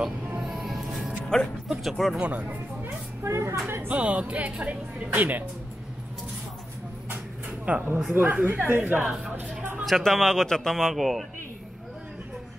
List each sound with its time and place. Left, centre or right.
0.4 s music: centre
1.3 s speech: centre
1.7 s speech: centre
2.1 s speech: right
2.8 s a sound: right
3.6 s speech: right
3.9 s speech: right
7.6 s speech: right
9.6 s a sound: right
9.8 s speech: centre